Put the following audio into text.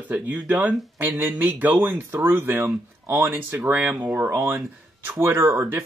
That you've done, and then me going through them on Instagram or on Twitter or different